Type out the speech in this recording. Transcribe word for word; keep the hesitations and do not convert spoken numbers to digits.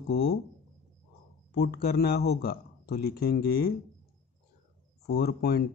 को पुट करना होगा। तो लिखेंगे four point.